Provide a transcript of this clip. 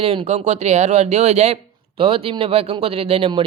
કંકોત્રી હારવાર દેવાઈ જાય. તો હવે તેમને ભાઈ કંકોત્રી દઈને મળી.